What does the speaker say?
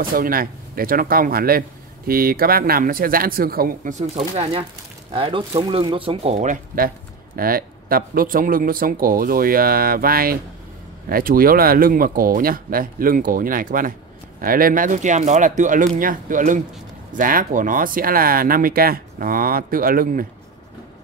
Sâu như này để cho nó cong hẳn lên thì các bác nằm nó sẽ giãn xương sống ra nhá. Đấy, đốt sống lưng, đốt sống cổ này, đây. Đấy, tập đốt sống lưng, đốt sống cổ rồi vai. Đấy, chủ yếu là lưng và cổ nhá. Đây, lưng cổ như này các bác này. Đấy, lên mã giúp cho em đó là tựa lưng nhá, tựa lưng. Giá của nó sẽ là 50k. Nó tựa lưng này.